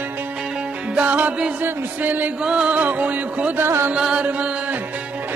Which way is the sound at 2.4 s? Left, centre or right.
Centre.